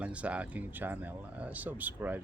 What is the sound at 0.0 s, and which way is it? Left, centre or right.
Speech, centre.